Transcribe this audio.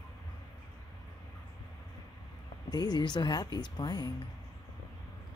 Daisy, you're so happy he's playing.